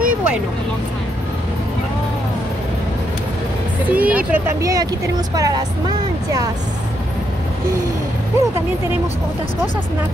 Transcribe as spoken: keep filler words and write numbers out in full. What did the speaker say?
Muy bueno. Sí, pero también aquí tenemos para las manchas. Pero también tenemos otras cosas.